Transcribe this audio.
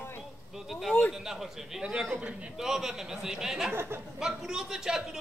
Byl to tamhle ten nahoře, víš? Ten jako první. Toho vezmeme zejména, pak půjdu od začátku do